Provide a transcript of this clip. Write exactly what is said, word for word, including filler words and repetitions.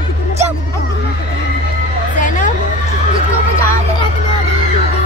ज़ैनब, इसको बचा के रखना।